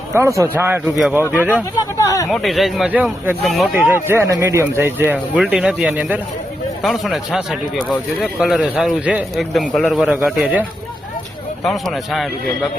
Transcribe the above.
366 રૂપિયા ભાવ થયો છે. મોટી સાઈઝમાં છે, એકદમ મોટી સાઈઝ છે અને મીડિયમ સાઈઝ છે, ગુલટી નથી આની અંદર. 366 રૂપિયા ભાવ થયો છે. કલર સારું છે, એકદમ કલર વાળા ગાંઠિયા છે. 366 રૂપિયા બાકી.